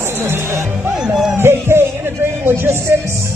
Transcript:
KK Integrated Logistics.